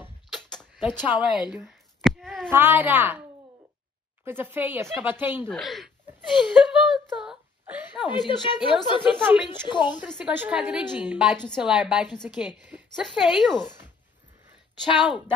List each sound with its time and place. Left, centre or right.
0.0 s a sound: centre
4.2 s speech: centre
6.3 s whimper: centre
8.1 s speech: centre
9.9 s a woman's voice: centre
14.8 s speech: centre
15.0 s a woman's voice: centre